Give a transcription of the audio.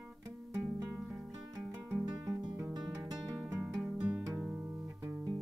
(no speech)